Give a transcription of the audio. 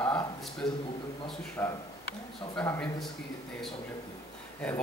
A despesa pública do nosso Estado. Então, são ferramentas que têm esse objetivo.